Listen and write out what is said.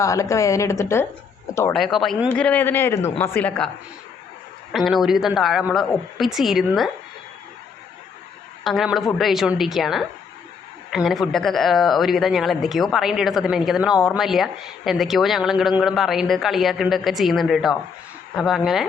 കാലൊക്കെ വേദന എടുത്തിട്ട് തുടയൊക്കെ ഭയങ്കര വേദനയായിരുന്നു, മസിലൊക്കെ. അങ്ങനെ ഒരുവിധം താഴെ നമ്മൾ ഒപ്പിച്ചിരുന്ന് അങ്ങനെ നമ്മൾ ഫുഡ് കഴിച്ചുകൊണ്ടിരിക്കുകയാണ്. അങ്ങനെ ഫുഡൊക്കെ ഒരുവിധം ഞങ്ങൾ എന്തൊക്കെയോ പറയുന്നുണ്ട് കേട്ടോ. സത്യം എനിക്കത് ഓർമ്മയില്ല. എന്തൊക്കെയോ ഞങ്ങൾ ഇങ്ങോട്ടും ഇങ്ങോട്ടും പറയുന്നുണ്ട്, കളിയാക്കുന്നുണ്ടൊക്കെ ചെയ്യുന്നുണ്ട് കേട്ടോ. അപ്പോൾ അങ്ങനെ.